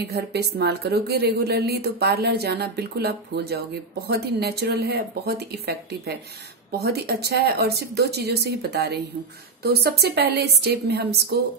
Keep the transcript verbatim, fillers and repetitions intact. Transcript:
घर पे इस्तेमाल करोगे रेगुलरली तो पार्लर जाना बिल्कुल आप भूल जाओगे। बहुत ही नेचुरल है, बहुत ही इफेक्टिव है, बहुत ही अच्छा है और सिर्फ दो चीजों से ही बता रही हूँ। तो सबसे पहले स्टेप में हम इसको